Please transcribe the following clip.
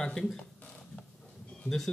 Starting. This